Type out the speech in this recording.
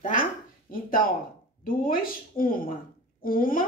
tá? Então, ó, duas, uma, uma.